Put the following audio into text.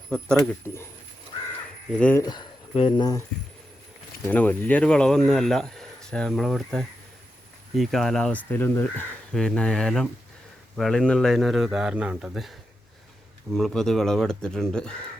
എത്ര കിട്ടി. ഇത് പിന്നെ അങ്ങനെ വലിയൊരു വിളവൊന്നുമല്ല, പക്ഷേ നമ്മളിവിടുത്തെ ഈ കാലാവസ്ഥയിലൊന്ന് പിന്നെ ഏലം വിളയുന്നുള്ളതിനൊരു ഉദാഹരണമാണ് കേട്ടത്. നമ്മളിപ്പോൾ ഇത് വിളവെടുത്തിട്ടുണ്ട്.